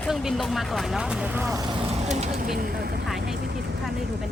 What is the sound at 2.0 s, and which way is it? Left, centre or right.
Speech, right.